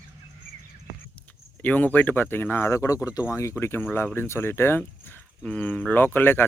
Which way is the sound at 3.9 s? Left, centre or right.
Left.